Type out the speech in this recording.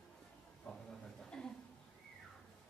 好，刚刚。